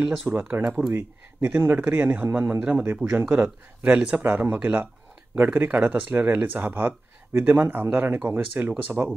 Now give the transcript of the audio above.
रॅलीला सुरुवात करण्यापूर्वी नितीन गडकरी यांनी हनुमान मंदिरामध्ये पूजन करत रॅलीचा प्रारंभ केला. गडकरी काढत असलेल्या रॅलीचा हा भाग विद्यमान आमदार आणि काँग्रेसचे लोकसभा.